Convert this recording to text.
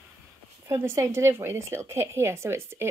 From the same delivery, this little kit here. So it